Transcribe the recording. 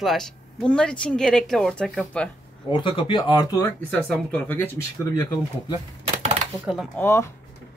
Bunlar için gerekli orta kapı. Orta kapıyı artı olarak istersen bu tarafa geç. Işıkları bir yakalım komple. Yap bakalım. Oh.